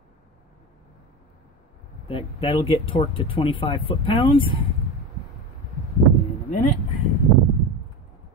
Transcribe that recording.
That'll get torqued to 25 foot-pounds in a minute.